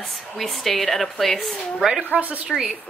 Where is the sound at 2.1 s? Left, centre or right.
Right.